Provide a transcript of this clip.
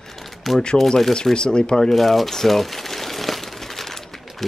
More trolls I just recently parted out, so.